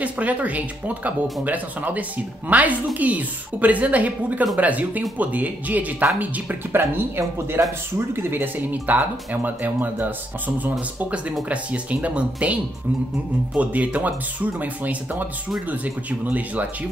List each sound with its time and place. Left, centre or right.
0.0 s a woman's voice: centre
13.6 s a woman's voice: centre